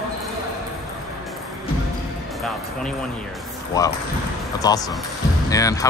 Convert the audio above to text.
About 21 years. Wow, that's awesome. And how